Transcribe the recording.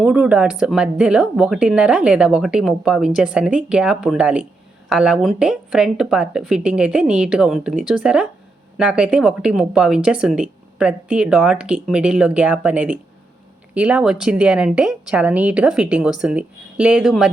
3 dots మధ్యలో 1.5 లేదా 1.75 inches అనేది గ్యాప్ ఉండాలి. అలా ఉంటే front part fitting అయితే నీట్గా ఉంటుంది. చూసారా, నాకైతే 1.75 ఇంచెస్ ఉంది ప్రతి డాట్కి మిడిల్లో గ్యాప్ అనేది. ఇలా వచ్చింది అని అంటే చాలా నీట్గా ఫిట్టింగ్ వస్తుంది. లేదు.